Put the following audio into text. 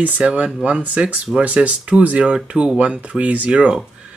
716 versus 202130.